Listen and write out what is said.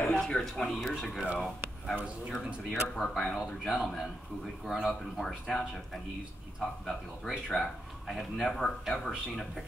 Moved here 20 years ago, I was driven to the airport by an older gentleman who had grown up in Morris Township, and he talked about the old racetrack. I had never, ever seen a picture.